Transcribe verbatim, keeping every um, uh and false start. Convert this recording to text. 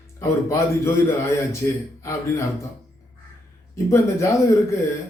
அவர் பாதி ஜோதிடர் ஆயாச்சு அப்படின்னு அர்த்தம். இப்போ இந்த ஜாதகருக்கு.